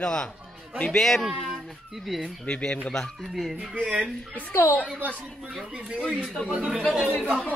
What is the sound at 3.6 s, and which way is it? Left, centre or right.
Speech, right.